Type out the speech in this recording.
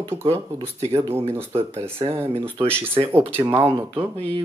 Тук достига до минус 150, минус 160 оптималното и